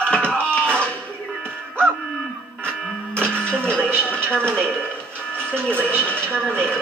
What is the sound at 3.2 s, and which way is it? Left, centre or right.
Television, centre.